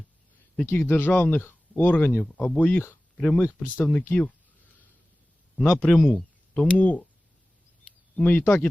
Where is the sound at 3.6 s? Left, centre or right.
Left.